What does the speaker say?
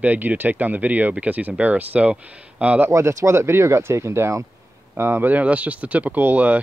beg you to take down the video because he's embarrassed. So that's why that video got taken down. But you know, that's just the typical